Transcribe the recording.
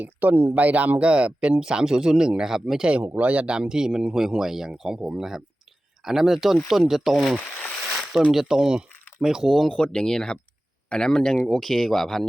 ต้นใบดำก็เป็น3001นะครับ ไม่ใช่600ยาดำที่มันห่วยๆอย่างของผมนะครับ อันนั้นมันต้นจะตรง ต้นมันจะตรงไม่โค้งคดอย่างนี้นะครับ อันนั้นมันยังโอเคกว่าพัน